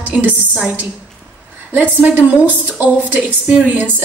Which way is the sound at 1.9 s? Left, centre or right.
Right.